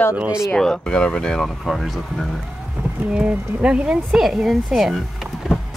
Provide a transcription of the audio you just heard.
The video. We got our banana on the car. He's looking at it. Yeah. No, he didn't see it. He didn't see it.